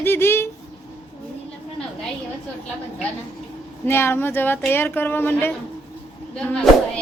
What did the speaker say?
દીદી ને આળમાં જવા તૈયાર કરવા માંડે.